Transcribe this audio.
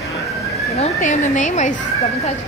Eu não tenho neném, mas dá vontade de